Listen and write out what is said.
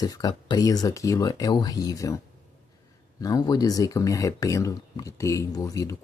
Ficar preso àquilo é horrível. Não vou dizer que eu me arrependo de ter envolvido.